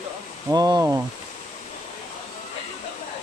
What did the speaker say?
Oh.